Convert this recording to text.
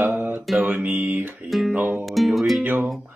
В мир иной уйдем.